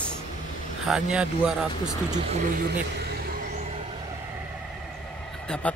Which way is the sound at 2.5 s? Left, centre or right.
Right.